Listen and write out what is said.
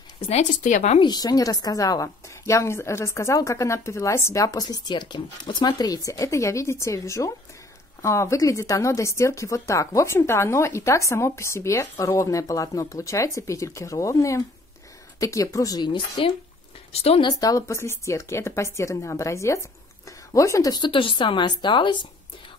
Знаете, что я вам еще не рассказала? Я вам не рассказала, как она повела себя после стирки. Вот смотрите, это я, видите, вяжу. Выглядит оно до стирки вот так. В общем-то, оно и так само по себе ровное полотно получается, петельки ровные, такие пружинистые. Что у нас стало после стирки? Это постиранный образец. В общем-то, все то же самое осталось.